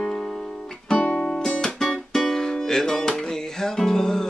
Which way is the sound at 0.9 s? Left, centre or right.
Left.